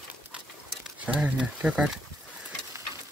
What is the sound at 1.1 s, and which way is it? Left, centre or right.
Speech, centre.